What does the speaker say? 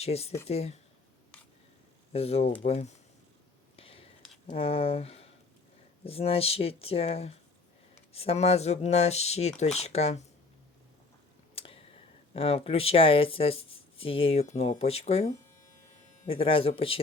Чистити зуби. Значить, сама зубна щіточка включається з цією кнопочкою. Відразу починає.